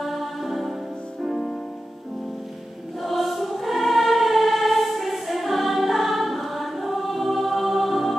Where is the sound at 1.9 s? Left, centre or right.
Centre.